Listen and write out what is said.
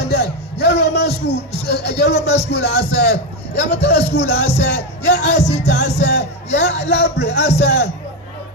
Dɛ yɛ Roman school asɛ, yɛ Methodist school asɛ, yɛ ICT asɛ, yɛ library asɛ.